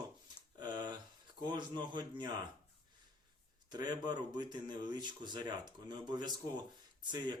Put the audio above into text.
Кожного дня треба робити невеличку зарядку. Не обов'язково це як.